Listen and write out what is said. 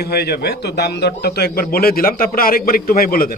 হয়ে যাবে। তো দাম দরটা তো একবার বলে দিলাম, তারপরে আরেকবার একটু ভাই বলে দেন।